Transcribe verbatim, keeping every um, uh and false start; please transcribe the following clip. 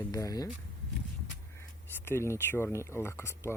Виглядає. Стильні чорні легкосплавні.